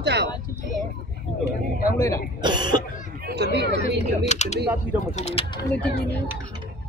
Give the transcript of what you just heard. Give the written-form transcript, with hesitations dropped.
Chào. Không lên à? Chuẩn bị, chuẩn bị, chuẩn bị, chuẩn bị. Lên check in đi.